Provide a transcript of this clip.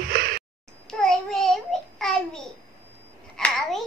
My baby, Abby. Abby.